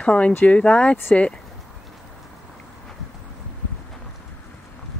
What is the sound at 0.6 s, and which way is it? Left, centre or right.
Speech, centre.